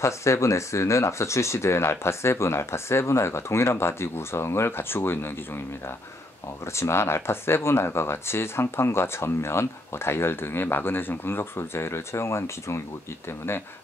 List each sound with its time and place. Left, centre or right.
0.0 s speech: left
6.6 s speech: left